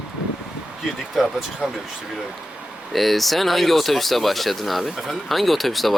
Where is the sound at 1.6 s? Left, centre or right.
Right.